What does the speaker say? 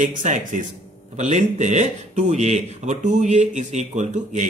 X axis. அப்ப length 2a. அப்ப 2a is equal to 8.